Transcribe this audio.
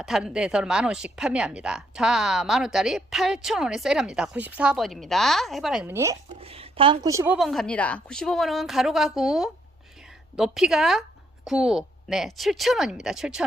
다른 데서는 10,000원씩 판매합니다. 자, 10,000원짜리 8,000원에 세일합니다. 94번입니다. 해바라기 무늬. 다음 95번 갑니다. 95번은 가로가 9, 높이가 9, 네, 7,000원입니다. 7,000원.